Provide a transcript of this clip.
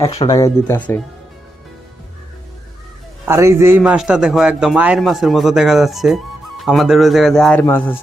100 টাকায় দিতেছে। আর এই যে এই মাছটা দেখো, একদম আয়ের মাছের মতো দেখা যাচ্ছে। আমাদের ওই জায়গায় যে আয়ের মাছ আছে।